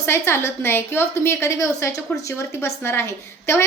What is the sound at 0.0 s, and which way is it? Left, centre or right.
A woman's voice, left.